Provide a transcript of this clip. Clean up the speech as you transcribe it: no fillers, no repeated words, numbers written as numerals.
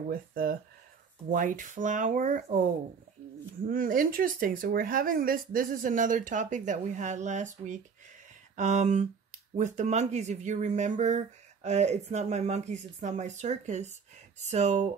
With the white flower. Oh, interesting. So we're having this. This is another topic that we had last week with the monkeys. If you remember, it's not my monkeys, it's not my circus. So